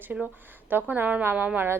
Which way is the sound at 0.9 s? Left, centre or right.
Right.